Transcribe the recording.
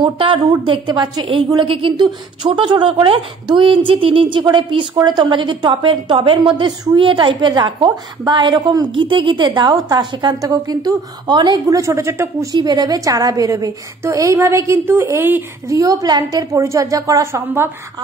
মোটা রুট দেখতে পাচ্ছ, এইগুলোকে কিন্তু ছোট ছোট করে 2 ইঞ্চি 3 ইঞ্চি করে পিস করে তোমরা যদি টবের মধ্যে শুয়ে টাইপের রাখো বা এরকম গিতে গিতে দাও, তা সেখান থেকেও কিন্তু অনেকগুলো ছোট ছোট কুশি বেরোবে, চারা বেরোবে। তো এইভাবে কিন্তু এই রিও প্ল্যান্টের পরিচর্যা করা সম্ভব।